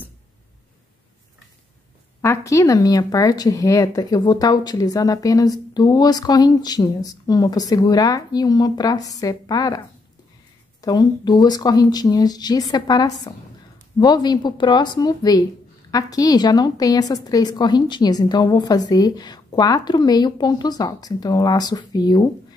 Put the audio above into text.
Aqui na minha parte reta, eu vou tá utilizando apenas duas correntinhas, uma pra segurar e uma pra separar. Então, duas correntinhas de separação. Vou vir pro próximo V. Aqui já não tem essas três correntinhas, então, eu vou fazer 4 meio pontos altos. Então, eu laço o fio.